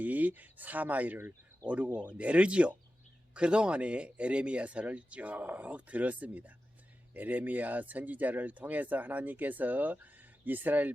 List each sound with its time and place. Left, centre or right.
0.0 s speech: centre